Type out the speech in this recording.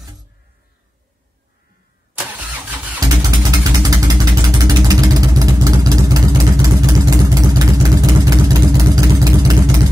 (no speech)